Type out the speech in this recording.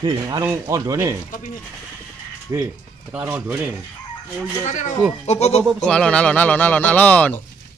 Di anu ondone. Di, cekelan ondone. Oh iya. Op op op. Oh, alon alon alon alon alon.